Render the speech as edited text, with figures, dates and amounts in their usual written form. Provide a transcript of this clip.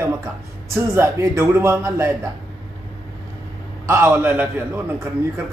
Maka cin zaɓe da wuri ma in Allah yadda. A'a, wallahi lafiya wannan karni kar.